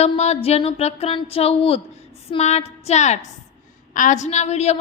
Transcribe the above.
જેનું પ્રકરણ 14, smart charts. આજના વિડીયોમાં.